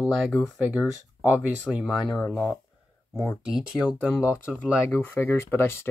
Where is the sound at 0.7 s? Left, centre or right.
Centre.